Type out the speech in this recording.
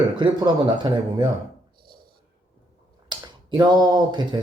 그래프로 한번 나타내 보면 이렇게.